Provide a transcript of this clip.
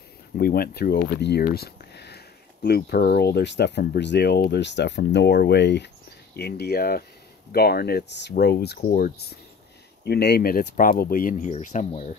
We went through over the years. Blue pearl, there's stuff from Brazil, there's stuff from Norway, India, garnets, rose quartz. You name it, it's probably in here somewhere.